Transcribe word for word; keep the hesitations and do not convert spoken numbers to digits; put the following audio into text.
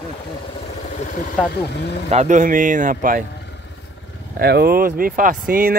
Você tá dormindo. Tá dormindo, rapaz. É osso, bem facinho, né?